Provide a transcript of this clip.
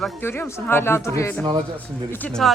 Bak görüyor musun? Hala duruyor. Hepsini alacaksın böyle. İki tane.